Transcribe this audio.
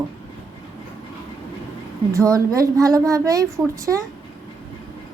ঝোল বেশ ভালোভাবেই ফুটছে।